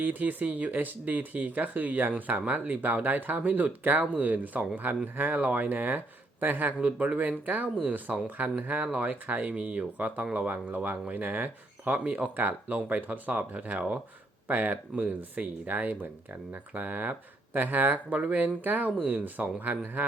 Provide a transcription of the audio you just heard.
BTC USDT ก็คือยังสามารถ rebound ได้ถ้าไม่หลุด 92,500 นะ แต่หากหลุดบริเวณ 92,500 ใครมีอยู่ก็ต้องระวังระวังไว้นะ เพราะมีโอกาสลงไปทดสอบแถวๆ 84,000 ได้เหมือนกันนะครับ แต่หากบริเวณ 92,500